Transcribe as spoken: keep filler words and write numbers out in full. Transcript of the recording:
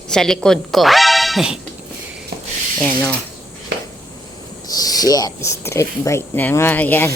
Sa likod ko. Yan o. Shit, street bike na nga yan.